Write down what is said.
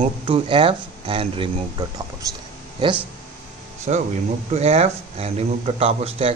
Move to F and remove the top of stack. Yes, so we move to F and remove the top of stack.